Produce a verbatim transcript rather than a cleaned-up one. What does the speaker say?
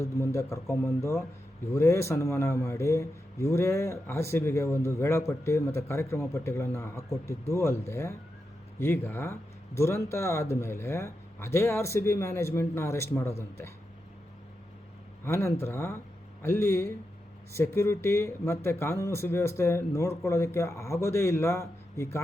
ಮುಂದೆ ಕರ್ಕೊಂಬಂದು ಇವರೇ ಸನ್ಮಾನ ಮಾಡಿ, ಇವರೇ ಆರ್ ಸಿ ಬಿಗೆ ಒಂದು ವೇಳಾಪಟ್ಟಿ ಮತ್ತು ಕಾರ್ಯಕ್ರಮ ಪಟ್ಟಿಗಳನ್ನು ಹಾಕ್ಕೊಟ್ಟಿದ್ದೂ ಅಲ್ಲದೆ, ಈಗ ದುರಂತ ಆದಮೇಲೆ ಅದೇ R C B ಮ್ಯಾನೇಜ್ಮೆಂಟ್ನ arrest ಮಾಡೋದಂತೆ. ಆನಂತರ ಅಲ್ಲಿ ಸೆಕ್ಯೂರಿಟಿ ಮತ್ತು ಕಾನೂನು ಸುವ್ಯವಸ್ಥೆ ನೋಡ್ಕೊಳ್ಳೋದಕ್ಕೆ ಆಗೋದೇ ಇಲ್ಲ. ಈ.